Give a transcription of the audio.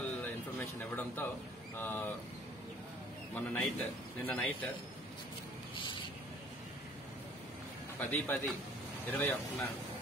Information ఇవ్వడంతో నిన్న night 10:10:21.